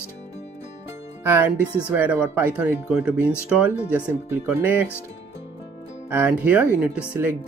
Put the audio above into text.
And this is where our Python is going to be installed. Just simply click on next. And here you need to select